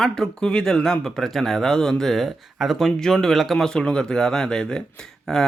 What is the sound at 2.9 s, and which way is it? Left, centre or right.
Speech, centre.